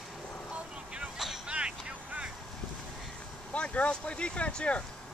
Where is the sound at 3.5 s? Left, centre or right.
Left.